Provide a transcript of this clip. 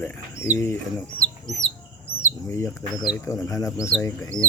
Ano, uy, umiyak talaga ito. Naghanap na sa iyang.